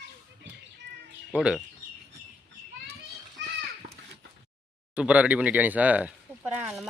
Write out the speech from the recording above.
போடு. சூப்பராக ரெடி பண்ணிட்டியா நீ சார்? சூப்பராக.